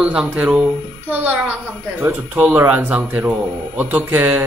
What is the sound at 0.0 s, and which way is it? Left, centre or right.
Speech, centre.